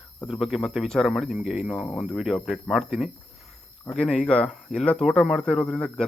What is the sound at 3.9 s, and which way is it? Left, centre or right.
Speech, centre.